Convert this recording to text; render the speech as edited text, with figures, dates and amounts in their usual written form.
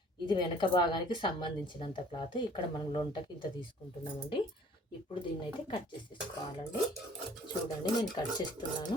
ఇది వెనక భాగానికి సంబంధించినంత క్లాత్. ఇక్కడ మనం లొంటకి ఇంత తీసుకుంటున్నామండి. ఇప్పుడు దీన్ని అయితే కట్ చేసేసుకోవాలండి. చూడండి, నేను కట్ చేస్తున్నాను.